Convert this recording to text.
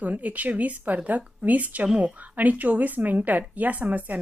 120 स्पर्धक, 20 चमू आणि 24 मेंटर या समस्यांना.